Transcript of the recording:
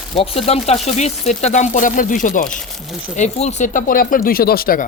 বক্সের দাম 420, সেটটার দাম পড়ে আপনার 210। এই ফুল সেটটা পড়ে আপনার 210 টাকা।